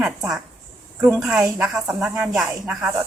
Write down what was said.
จาก กรุงไทยนะคะสำนักงานใหญ่นะคะ